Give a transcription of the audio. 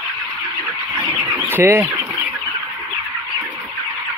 6।